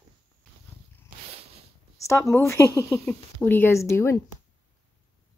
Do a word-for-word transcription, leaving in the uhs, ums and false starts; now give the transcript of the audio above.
Stop moving. What are you guys doing?